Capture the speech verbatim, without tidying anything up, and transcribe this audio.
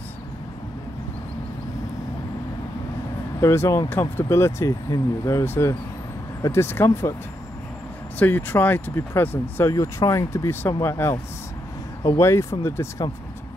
There is an uncomfortability in you, there is a, a discomfort. So you try to be present, so you're trying to be somewhere else, away from the discomfort.